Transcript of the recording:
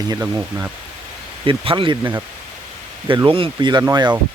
เห็ดละโงกนะครับ เป็นพันลิตรนะครับ ก็ลงปีละน้อยเอา